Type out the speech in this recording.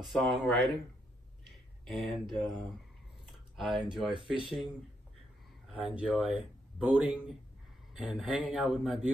A songwriter, and I enjoy fishing, I enjoy boating, and hanging out with my beautiful.